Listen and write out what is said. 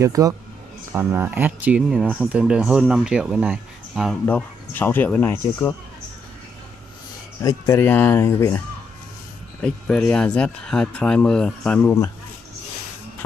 Chưa cước. Còn S9 thì nó tương đương hơn 5 triệu bên này, à, đâu 6 triệu bên này chưa cước. Xperia này quý vị này, Xperia Z2 Primer Premium này.